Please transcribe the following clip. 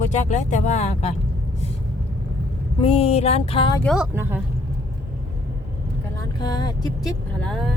บ่จักแล้วแต่ว่าก็ มีร้านค้าเยอะนะคะ ก็ร้านค้าจิ๊บจิ๊บอะไร